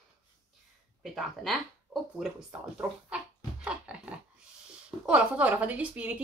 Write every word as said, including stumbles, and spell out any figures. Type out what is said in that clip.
Aspettate, né? Oppure quest'altro. Eh, eh, eh. O La fotografa degli spiriti.